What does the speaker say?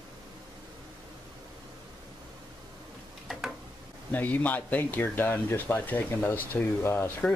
Now you might think you're done just by taking those two screws.